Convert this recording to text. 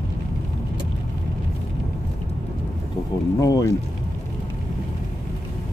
Tohon noin.